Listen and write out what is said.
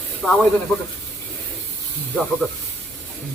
चावायचं नाही, पकड. जा पकड.